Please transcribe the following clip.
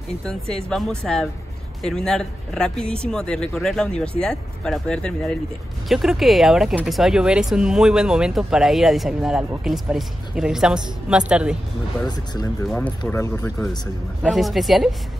Entonces vamos a terminar rapidísimo de recorrer la universidad para poder terminar el video. Yo creo que ahora que empezó a llover es un muy buen momento para ir a desayunar algo. ¿Qué les parece? Y regresamos más tarde. Me parece excelente. Vamos por algo rico de desayunar. ¿Las especiales?